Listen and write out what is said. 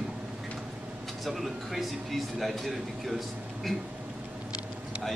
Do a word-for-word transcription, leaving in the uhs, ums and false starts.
It's a little crazy piece that I did it because I.